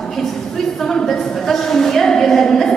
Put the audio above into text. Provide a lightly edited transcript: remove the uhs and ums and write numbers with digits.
حيت خصو يستمر بداك 17% ديال هاد الناس.